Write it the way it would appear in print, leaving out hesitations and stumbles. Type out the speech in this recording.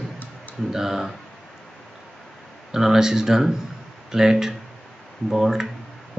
The analysis done, plate, bolt.